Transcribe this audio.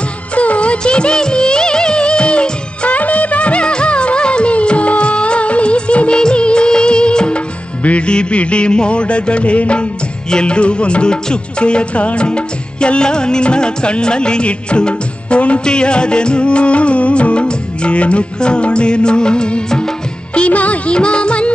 ದೋಚಿದೆ ನೀ, ಹಣೆ ಬರಹವನೆಲ್ಲ ಅಳಿಸಿದೆ ನೀ. ಬಿಳಿ ಬಿಳಿ ಮೋಡಗಳೇನೆ, ಎಲ್ಲೂ ಒಂದು ಚುಕ್ಕೆಯ ಕಾಣೆ, ಎಲ್ಲ ನಿನ್ನ ಕಣ್ಣಲ್ಲಿ ಇಟ್ಟು ಒಂಟಿಯಾದೆನು, ಏನು ಕಾಣೆನು. ಹಿಮ ಹಿಮ.